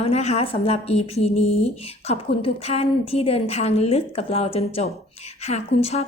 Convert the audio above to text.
นะคะสำหรับ EP นี้ขอบคุณทุกท่านที่เดินทางลึกกับเราจนจบ หากคุณชอบ